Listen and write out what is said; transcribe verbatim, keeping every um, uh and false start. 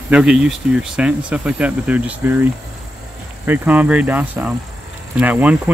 They'll get used to your scent and stuff like that, but they're just very, very calm, very docile. And that one queen.